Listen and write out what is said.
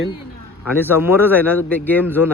आणि समोरच आहे ना गेम झोन.